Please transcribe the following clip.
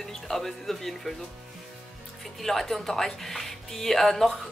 Nicht, aber es ist auf jeden Fall so. Für die Leute unter euch, die noch